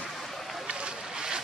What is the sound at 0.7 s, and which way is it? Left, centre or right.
Boat, right.